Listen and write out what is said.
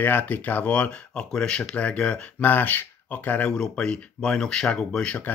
Játékával, akkor esetleg más, akár európai bajnokságokba is, akár